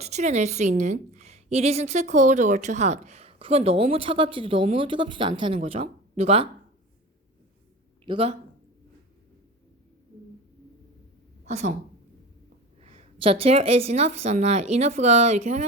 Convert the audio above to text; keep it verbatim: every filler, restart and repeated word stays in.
추출해낼 수 있는. It isn't too cold or too hot. 그건 너무 차갑지도 너무 뜨겁지도 않다는 거죠. 누가? 누가? 화성. 자, there is enough sunlight. enough가 이렇게 형용.